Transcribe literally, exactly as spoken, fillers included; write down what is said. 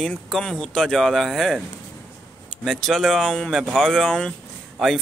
कम होता जा रहा है। मैं चल रहा हूँ, मैं भाग रहा हूँ। आई।